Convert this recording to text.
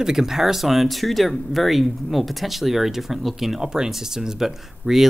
Of a comparison on two very, well, potentially very different looking operating systems, but really